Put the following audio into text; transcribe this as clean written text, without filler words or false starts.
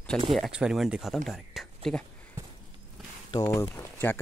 चल के एक्सपेरिमेंट दिखाता हूँ डायरेक्ट, ठीक है। तो चेक।